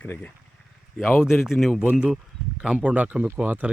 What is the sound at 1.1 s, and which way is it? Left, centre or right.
Speech, left.